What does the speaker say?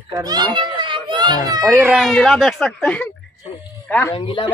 कर लिए। और ये रंगीला देख सकते हैं। रंगीला।